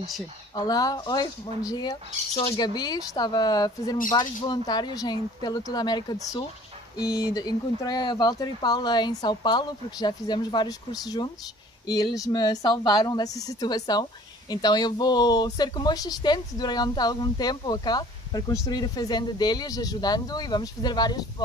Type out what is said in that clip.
Olá, oi, bom dia. Sou a Gabi, estava a fazer vários voluntários pela toda a América do Sul e encontrei a Walter e Paula em São Paulo, porque já fizemos vários cursos juntos e eles me salvaram dessa situação. Então eu vou ser como assistente durante algum tempo cá para construir a fazenda deles, ajudando, e vamos fazer várias